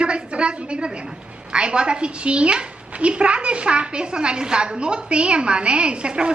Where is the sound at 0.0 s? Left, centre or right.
Right.